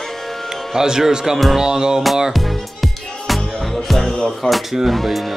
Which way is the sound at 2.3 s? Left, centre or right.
Centre.